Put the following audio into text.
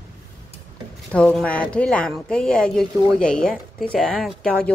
Thường mà Thúy làm cái dưa chua gì á, Thúy sẽ cho vô.